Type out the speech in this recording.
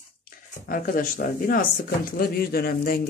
Arkadaşlar biraz sıkıntılı bir dönemden